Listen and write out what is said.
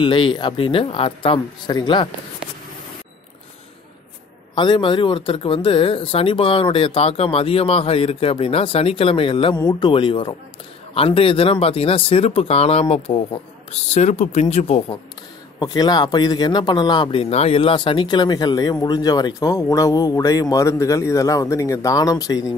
இல்லை அப்படின்னு அர்த்தம். சரிங்களா? அதே மாதிரி ஒருத்தருக்கு வந்து சனி பகவானுடைய தாக்கம் அதிகமாக இருக்குது அப்படின்னா சனிக்கிழமைகளில் மூட்டு வலி வரும். அன்றைய தினம் பார்த்தீங்கன்னா செருப்பு காணாமல் போகும், செருப்பு பிஞ்சு போகும். ஓகேங்களா? அப்போ இதுக்கு என்ன பண்ணலாம் அப்படின்னா எல்லா சனிக்கிழமைகள்லையும் முடிஞ்ச வரைக்கும் உணவு, உடை, மருந்துகள் இதெல்லாம் வந்து நீங்கள் தானம் செய்தீங்க.